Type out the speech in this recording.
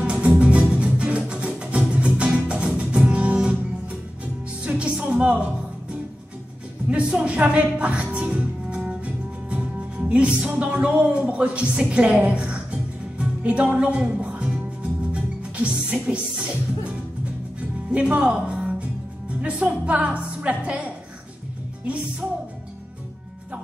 Ceux qui sont morts ne sont jamais partis. Ils sont dans l'ombre qui s'éclaire et dans l'ombre qui s'épaissit. Les morts ne sont pas sous la terre, ils sont dans